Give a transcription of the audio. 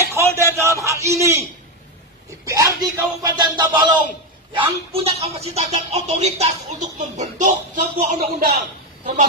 Stakeholder dalam hal ini DPRD Kabupaten Tabalong yang punya kapasitas dan otoritas untuk membentuk sebuah undang-undang, termasuk.